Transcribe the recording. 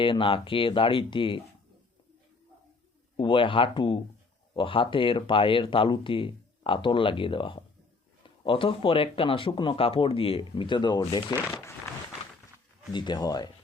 নাকে, দাড়িতে, উভয় হাঁটু ও হাতের পায়ের তালুতে আতর লাগিয়ে দেওয়া হয়। অতঃপর একখানা শুকনো কাপড় দিয়ে মৃতদেহ ঢেকে দিতে হয়।